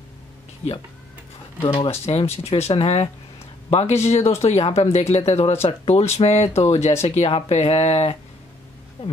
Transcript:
Yup, दोनों का same situation है। बाकी चीज़ें दोस्तों यहाँ पे हम देख लेते हैं थोड़ा सा टूल्स में। तो जैसे कि यहाँ पे है।